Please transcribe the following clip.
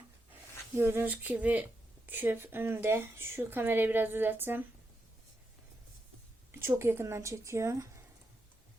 Gördüğünüz gibi küp önümde. Şu kamerayı biraz düzeltsem. Çok yakından çekiyor.